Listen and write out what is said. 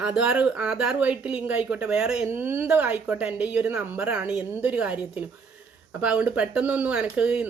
ആധാറുമായിട്ട് link ആയിക്കോട്ടെ, വേറെ എന്തോ ആയിക്കോട്ടെ, എൻ്റെ ഈ ഒരു നമ്പറാണ് എന്തൊരു കാര്യത്തിനും. അപ്പോൾ അതുകൊണ്ട് പെട്ടെന്നൊന്നും എനിക്ക്.